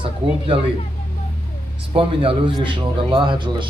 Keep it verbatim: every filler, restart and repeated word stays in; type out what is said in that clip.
Sakupljali, spominjali uzvišenog Allaha dželle.